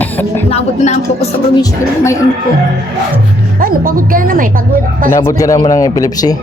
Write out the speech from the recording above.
Naabot na po ko sa probinsya ngayon po. Ano, pagod ka na naman. Pagod. Inabot ka naman ng epilepsy?